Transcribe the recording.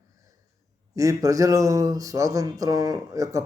ఈ ప్రజలు స్వాతంత్రం యొక్క.